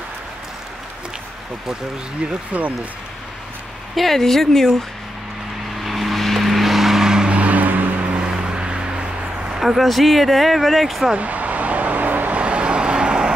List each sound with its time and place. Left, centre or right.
2.5 s speech: right
3.9 s speech: centre
5.9 s vehicle: centre; by 7.9 s right
8.0 s a sound: right
9.6 s speech: centre
11.1 s vehicle: right
12.4 s vehicle: right